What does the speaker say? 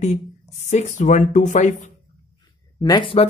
6125। Next बात।